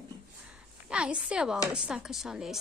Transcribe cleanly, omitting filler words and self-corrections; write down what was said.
Yani isteğe bağlı, ister kaşarlı.